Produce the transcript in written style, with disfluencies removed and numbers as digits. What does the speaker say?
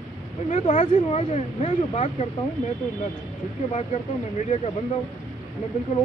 मैं तो हाजिर हूँ, आ जाए। मैं जो बात करता हूँ, मैं तो न छुप के बात करता हूँ, मैं मीडिया का बंदा हूँ, मैं बिल्कुल।